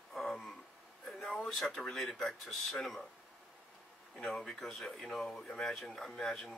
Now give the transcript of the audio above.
And I always have to relate it back to cinema, you know, because, you know, imagine.